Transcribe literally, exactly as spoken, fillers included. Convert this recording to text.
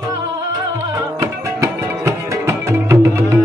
(no speech)